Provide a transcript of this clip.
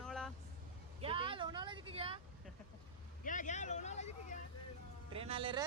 घ्या लोणावळा किती घ्या, घ्या घ्या लोणावळा किती घ्या. ट्रेन आले रे.